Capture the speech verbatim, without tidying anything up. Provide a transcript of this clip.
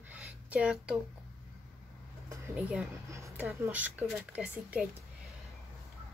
Gyártok. Igen, tehát most következik egy.